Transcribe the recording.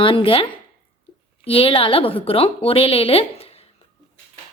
4 7ஆல் வகுக்கிறோம். ஒரு 7 7.